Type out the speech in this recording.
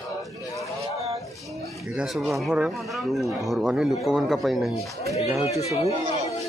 ଏଇଟା ସବୁ ଆମର ଯେଉଁ ଘରୱାନି ଲୋକମାନଙ୍କ ପାଇଁ ନାହିଁ, ଏଇଟା ହେଉଛି ସବୁ।